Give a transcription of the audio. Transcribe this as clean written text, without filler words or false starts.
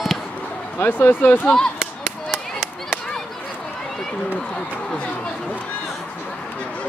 Nice, nice, nice.